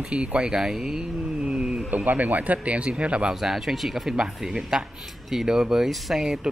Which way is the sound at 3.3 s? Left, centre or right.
Centre.